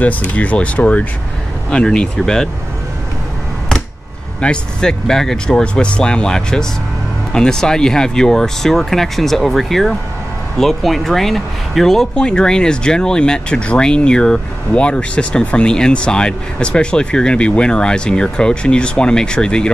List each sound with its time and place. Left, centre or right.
0.3 s speech: left
1.7 s speech: centre
4.4 s speech: centre